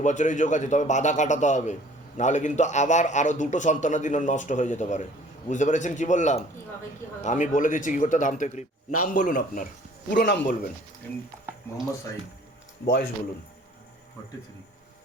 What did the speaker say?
বছরেই যোগ আছে, তবে বাধা কাটাতে হবে, নাহলে কিন্তু আবার আরও দুটো সন্তানাদি নষ্ট হয়ে যেতে পারে। বুঝতে পেরেছেন কি বললাম? কি হবে কি হবে? আমি বলে দিচ্ছি কি করতে। ধাম থেকে নাম বলুন, আপনার পুরো নাম বলবেন। মোহাম্মদ সাহিদ। বয়স বলুন। 43।